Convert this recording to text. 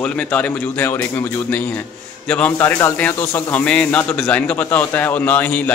Whole में तारे मौजूद हैं और एक में मौजूद नहीं हैं। जब हम तारे डालते हैं तो उस वक्त हमें ना तो डिज़ाइन का पता होता है और ना ही।